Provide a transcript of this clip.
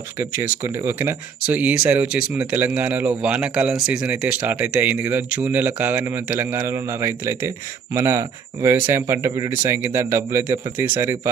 Subscribe చేసుకోండి, ఓకేనా. So ఈసారి వచ్చేసి మన తెలంగాణలో వానాకాలం సీజన్ అయితే స్టార్ట్ అయితే అయింది కదా. జూన్ నెల కాగానే మన తెలంగాణలో ఉన్న రైతులైతే మన వ్యవసాయం పంట పెట్టుబడి సాయం కింద డబ్బులు అయితే ప్రతిసారి.